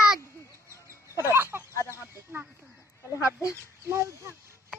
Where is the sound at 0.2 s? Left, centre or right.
Left.